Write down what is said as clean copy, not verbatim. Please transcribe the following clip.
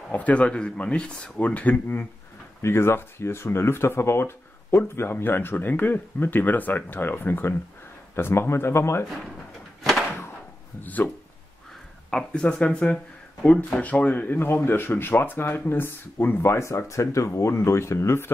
Auf der Seite sieht man nichts und hinten, wie gesagt, hier ist schon der Lüfter verbaut und wir haben hier einen schönen Henkel, mit dem wir das Seitenteil öffnen können. Das machen wir jetzt einfach mal. So, ab ist das Ganze und wir schauen in den Innenraum, der schön schwarz gehalten ist und weiße Akzente wurden durch den Lüfter.